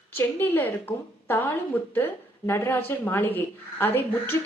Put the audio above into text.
சென்னையில இருக்கும் தாளமுத்து நடராஜர் மாளிகை அதை.